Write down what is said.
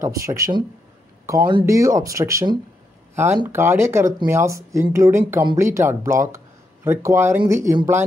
Obstruction, conduit obstruction, and cardiac arrhythmias including complete heart block requiring the